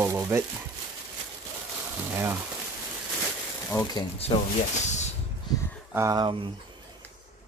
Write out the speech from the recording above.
A little bit. Yeah. Okay, so yes.